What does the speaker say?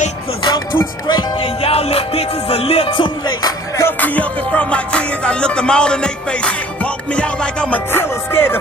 Cause I'm too straight and y'all little bitches a little too late. Cuff me up in front of my kids, I look them all in their face. Walk me out like I'm a killer, scared to.